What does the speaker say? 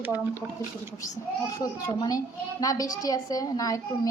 গরম পড়তে শুরু করছে, অসহ্য। মানে না বৃষ্টি আছে না একটু।